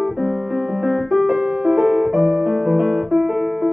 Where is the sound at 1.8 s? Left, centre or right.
Centre.